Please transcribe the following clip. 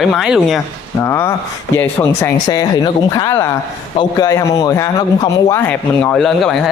Mái luôn nha. Đó, về phần sàn xe thì nó cũng khá là ok ha mọi người ha, nó cũng không có quá hẹp, mình ngồi lên các bạn.